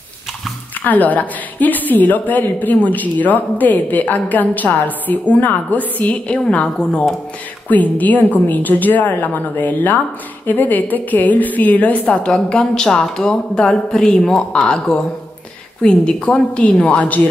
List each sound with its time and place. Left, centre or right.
0.8 s a woman's voice: left; by 7.1 s centre
7.7 s a woman's voice: left
12.4 s a woman's voice: centre
16.8 s a woman's voice: left